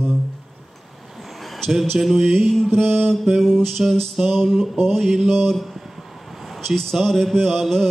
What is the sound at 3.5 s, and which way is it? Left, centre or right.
Speech, centre.